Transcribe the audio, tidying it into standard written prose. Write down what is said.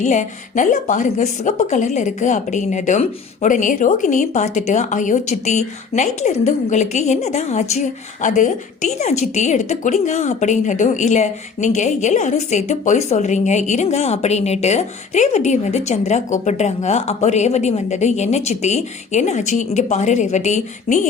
இல்லை, நல்லா பாருங்க, சிகப்பு கலர்ல இருக்கு அப்படின்னதும் உடனே ரோகிணியை பார்த்துட்டு, ஐயோ சித்தி, நைட்ல இருந்து உங்களுக்கு என்னதான் ஆச்சு? அது டீ தான் சித்தி, எடுத்து குடிங்க அப்படின்னதும், இல்ல நீங்க எல்லாரும் சேர்த்து போய் சொல்றீங்க, இருங்க அப்படின்னுட்டு ரேவதியை வந்து சந்திரா கூப்பிடுறாங்க. அப்போ ரேவதி வந்தது, என்ன சித்தி என்ன ஆச்சு? இங்க பாரு ரேவதி, நீ